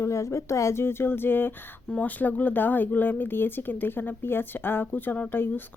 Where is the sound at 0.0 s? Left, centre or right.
Left.